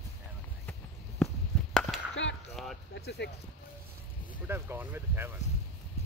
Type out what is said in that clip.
Shot. Shot. That's a six. You could have gone with 7.